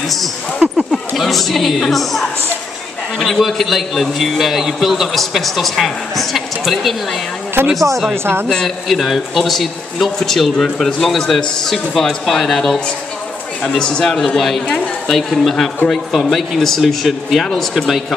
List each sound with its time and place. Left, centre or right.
0.6 s speech: right
1.1 s a man's voice: centre
7.6 s speech: right
8.6 s a man's voice: centre